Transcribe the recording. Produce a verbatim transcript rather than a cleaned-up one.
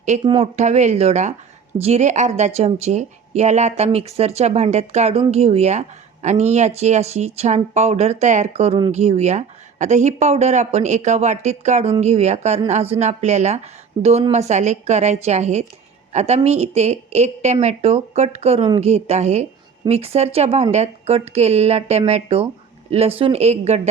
एक मोठा वेलदोडा, जिरे अर्धा चमचे. याला आता मिक्सरच्या भांड्यात काढून घेऊया आणि याची अशी छान पावडर तयार करून घेऊया. आता ही पावडर आपण एका वाटीत काढून घेऊया, कारण अजून आपल्याला दोन मसाले करायचे आहेत. आता मी इथे एक टमॅटो कट करून घेत आहे. मिक्सरच्या भांड्यात कट केलेला टमॅटो, लसूण एक गड्डा.